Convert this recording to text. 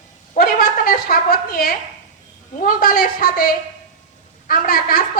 পরিবর্তনের শপথ নিয়ে মূল দলের সাথে আমরা কাজ।